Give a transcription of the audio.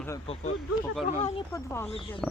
Тут дуже погані підвали для.